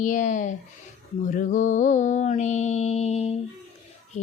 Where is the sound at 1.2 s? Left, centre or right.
Left.